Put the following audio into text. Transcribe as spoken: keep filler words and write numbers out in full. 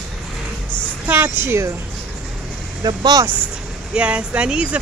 Statue, the bust. Yes, and he's the